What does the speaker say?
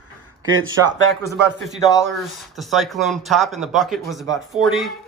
Okay, the shop vac was about $50. The cyclone top in the bucket was about $40.